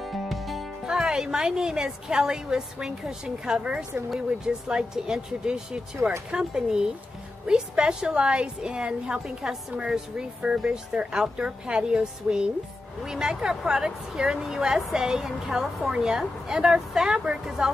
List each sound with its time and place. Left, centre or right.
0.0 s music: centre
0.8 s a woman's voice: centre